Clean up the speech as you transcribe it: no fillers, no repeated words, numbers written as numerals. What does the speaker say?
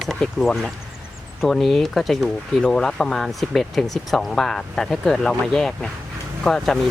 สติกรวมเนี่ย ตัวนี้ก็จะอยู่กิโลละประมาณ 11-12 บาท แต่ถ้าเกิดเรามาแยกเนี่ย ก็จะมี